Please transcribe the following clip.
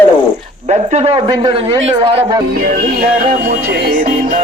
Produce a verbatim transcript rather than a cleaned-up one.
భక్తితో బిందెడు నీళ్లు వారబో. ఎల్లరము చేరిన.